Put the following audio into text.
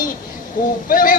Kupeu.